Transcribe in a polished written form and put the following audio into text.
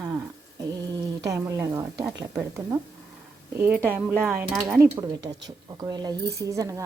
ఈ టైంలో కాబట్టి అట్లా పెడుతున్నాం. ఏ టైంలో అయినా కానీ ఇప్పుడు పెట్టచ్చు. ఒకవేళ ఈ సీజన్.